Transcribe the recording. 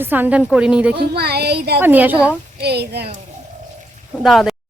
স্নান টান করিনি দেখি। আর নিয়ে এসো বাবা। দাঁড়া।